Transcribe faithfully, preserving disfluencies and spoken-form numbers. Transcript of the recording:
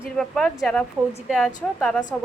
ব্যাপার, যারা ফৌজিতে আছো তারা সবাই।